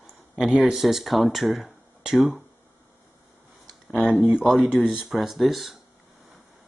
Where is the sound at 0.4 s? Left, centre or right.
Centre.